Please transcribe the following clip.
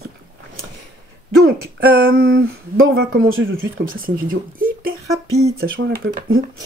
Donc, bon, on va commencer tout de suite, comme ça c'est une vidéo hyper rapide, ça change un peu.